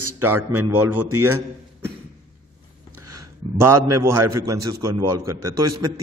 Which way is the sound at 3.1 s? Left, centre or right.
Right.